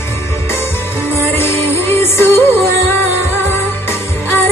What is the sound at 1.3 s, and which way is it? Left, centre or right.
Music, left.